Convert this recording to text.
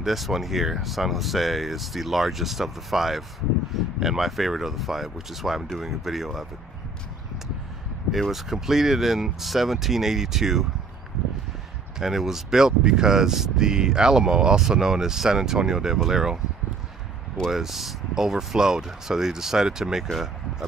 This one here, San Jose, is the largest of the five and my favorite of the five, which is why I'm doing a video of it. It was completed in 1782, and it was built because the Alamo, also known as San Antonio de Valero, was overflowed. So they decided to make a